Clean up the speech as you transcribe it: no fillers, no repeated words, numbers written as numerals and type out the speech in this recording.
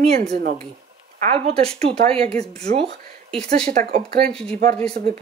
Między nogi. Albo też tutaj, jak jest brzuch i chce się tak obkręcić i bardziej sobie